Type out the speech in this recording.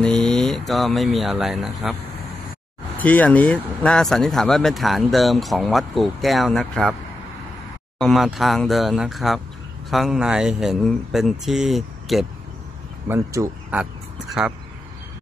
นี้ก็ไม่มีอะไรนะครับ ที่อันนี้น่าสันนิษฐานว่าเป็นฐานเดิมของวัดกู่แก้วนะครับ มาทางเดินนะครับ ข้างในเห็นเป็นที่เก็บ บรรจุอัฐครับ